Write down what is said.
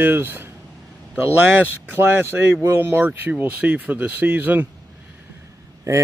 Is the last Class A Wilmarks you will see for the season.